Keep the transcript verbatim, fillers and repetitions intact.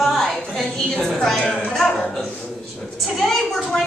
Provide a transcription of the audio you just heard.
And eat its prey or whatever. Today we're going